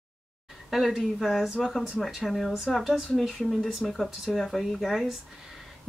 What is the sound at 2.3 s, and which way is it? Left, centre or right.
A woman's voice, centre.